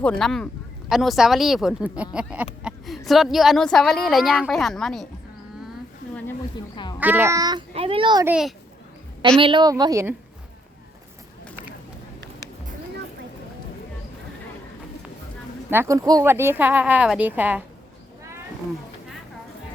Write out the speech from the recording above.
พุ่นน้ำอนุสาวรีย์พุ่น รถอยู่อนุสาวรีย์เลยย่างไปหันมานี่ นึกว่ายังบ่กินข้าว กินแล้ว ไอ้ไม่โลดิ ไอ้ไม่โลบ่เห็น นะคุณครูสวัสดีค่ะสวัสดีค่ะ